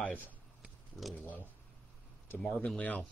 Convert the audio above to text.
Really low. To Marvin Leal.